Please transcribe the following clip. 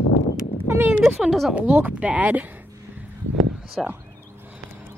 I mean, this one doesn't look bad. So.